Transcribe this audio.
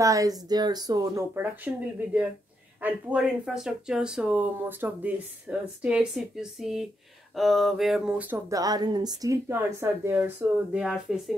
Is there, so no production will be there. And poor infrastructure, so most of these states, if you see, where most of the iron and steel plants are there, so they are facing.